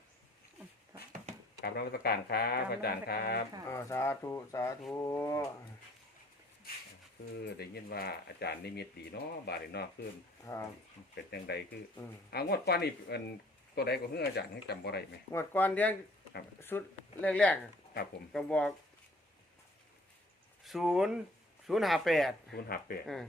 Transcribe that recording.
กราบนมัสการครับอาจารย์ครับ สาธุ สาธุ คือได้ยินว่าอาจารย์นิมิตดีเนาะ บาดนี้เนาะ คือ ครับ เป็นจังใดคือ งวดก่อนนี่ อันตัวใดก็คืออาจารย์ให้จำบ่ได้ไหม งวดก่อนเลี้ยง ครับ ชุดแรกๆ ครับผม ก็บอก 0058 058 เออ